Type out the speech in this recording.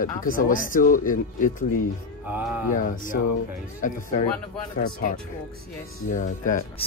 Because I was still in Italy. Ah, yeah, so okay. At the Fair One of the Park. Sketch walks, yes. Yeah, that.